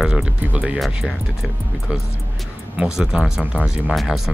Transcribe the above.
Or the people that you actually have to tip, because most of the time, sometimes you might have some.